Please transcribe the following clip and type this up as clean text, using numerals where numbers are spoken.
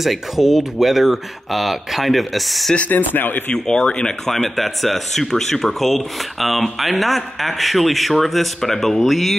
A cold weather kind of assistance. Now, if you are in a climate that's super, super cold, I'm not actually sure of this, but I believe